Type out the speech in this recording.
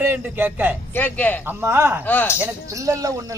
என்று கேட்க கேட்க அம்மா எனக்கு பிள்ளை ஒண்ணு.